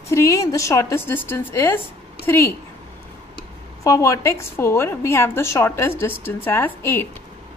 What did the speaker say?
3, the shortest distance is 3. For vertex 4, we have the shortest distance as 8.